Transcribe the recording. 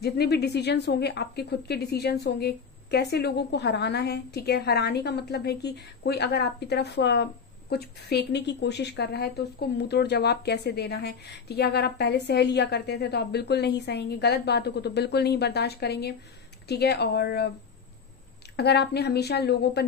जितने भी डिसीजंस होंगे आपके खुद के डिसीजंस होंगे, कैसे लोगों को हराना है, ठीक है। हराने का मतलब है कि कोई अगर आपकी तरफ कुछ फेंकने की कोशिश कर रहा है तो उसको मुंह तोड़ जवाब कैसे देना है, ठीक है। अगर आप पहले सह लिया करते थे तो आप बिल्कुल नहीं सहेंगे, गलत बातों को तो बिल्कुल नहीं बर्दाश्त करेंगे, ठीक है। और अगर आपने हमेशा लोगों पर